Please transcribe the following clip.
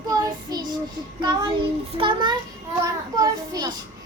Poor fish. Come on, one poor fish.